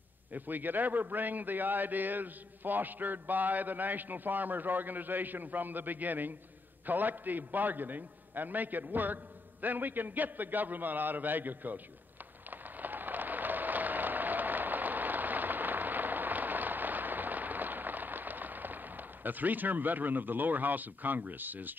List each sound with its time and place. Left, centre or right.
0.3 s a man's voice: right
12.4 s applause: right